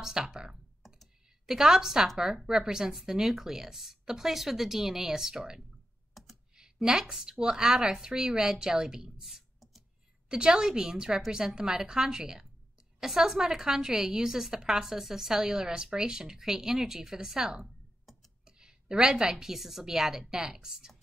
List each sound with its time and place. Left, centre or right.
0.0 s a woman's voice: centre
0.8 s computer keyboard: centre
1.5 s a woman's voice: centre
10.3 s a woman's voice: centre
18.4 s a sound: centre
19.4 s a woman's voice: centre